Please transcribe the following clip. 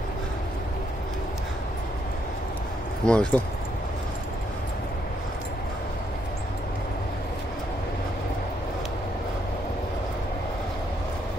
Come on, let's go.